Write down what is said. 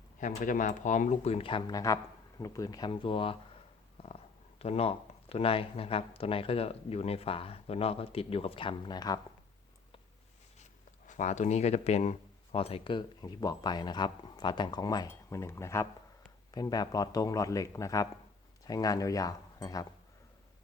แคมก็จะมาพร้อมลูกปืนแคมนะครับ ลูกปืนแคมตัวนอกตัวในนะครับ ตัวในก็จะอยู่ในฝา ตัวนอกก็ติดอยู่กับแคมนะครับ ฝาตัวนี้ก็จะเป็นวอลไทเกอร์อย่างที่บอกไปนะครับ ฝาแต่งของใหม่มือหนึ่งนะครับ เป็นแบบหลอดตรงหลอดเหล็กนะครับ ใช้งานยาวๆนะครับ